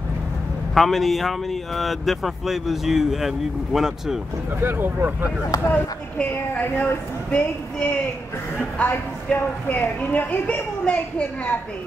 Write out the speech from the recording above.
How many different flavors you went up to? I've got over 100. I'm supposed to care. I know it's a big thing. I just don't care. You know, if it will make him happy.